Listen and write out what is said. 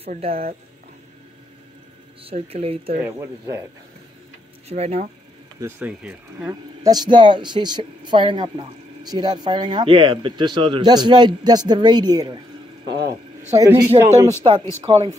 For that circulator. Yeah, what is that? See right now? This thing here. Huh? That's the, see, it's firing up now. See that firing up? Yeah, but this other thing. That's right. That's the radiator. Oh. So it means your thermostat is calling.